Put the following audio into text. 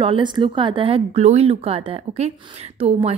Flawless look आता है, glowy look आता है। ओके, तो।